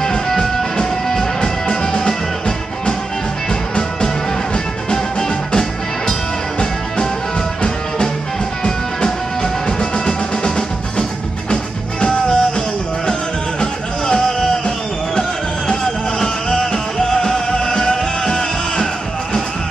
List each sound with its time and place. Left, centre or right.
0.0 s music: centre
8.6 s music: left
11.5 s music: left
15.8 s music: centre